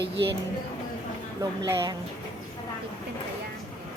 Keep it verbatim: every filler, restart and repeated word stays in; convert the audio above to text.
เย็น ลมแรง เป็นตะย่าน